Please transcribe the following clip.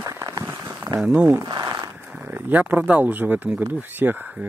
Ну, я продал уже в этом году всех.